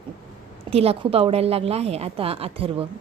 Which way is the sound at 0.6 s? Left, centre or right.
Right.